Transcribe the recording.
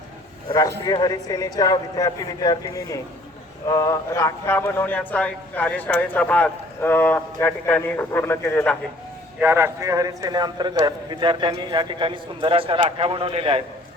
राष्ट्रीय हरित सेनेच्या विद्यार्थी विद्यार्थिनींनी राख्या बनवण्याचा एक कार्यशाळेचा भाग या ठिकाणी पूर्ण केलेला आहे. या राष्ट्रीय हरित सेनेअंतर्गत विद्यार्थ्यांनी या ठिकाणी सुंदर अशा राख्या बनवलेल्या आहेत.